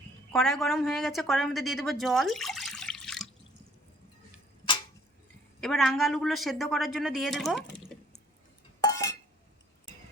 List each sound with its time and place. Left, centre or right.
0.3 s speech: centre
5.5 s speech: centre
8.8 s a sound: centre